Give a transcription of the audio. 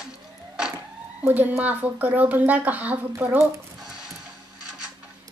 मुझे माफ करो बंदा कहाँ करो।